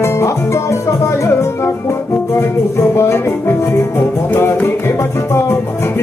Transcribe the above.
A salsa baiana quando cai no samba, ninguém se incomoda, ninguém bate palma.